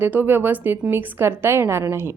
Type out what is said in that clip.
तो व्यवस्थित मिक्स करता येणार नाही.